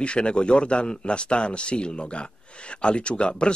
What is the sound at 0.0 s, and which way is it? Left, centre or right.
Speech, left.